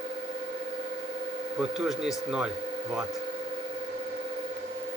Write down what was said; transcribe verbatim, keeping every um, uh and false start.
Потужність нуль ват.